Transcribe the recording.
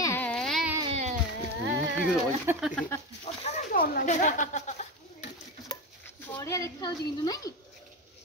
ବଢିଆ ଦେଖାଯାଉଛି କିନ୍ତୁ, ନାଇଁ?